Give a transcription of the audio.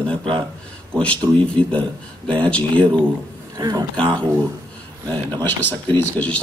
Né, para construir vida, ganhar dinheiro, comprar um carro, né, ainda mais com essa crise que a gente